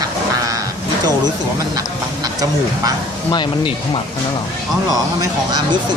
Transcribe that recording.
ตาพี่โจรู้สึกว่ามันหนักปะหนักจมูกปะ ไม่มันหนีบขมับเท่านั้นหรอ อ๋อเหรอทำไมของอาร์มรู้สึก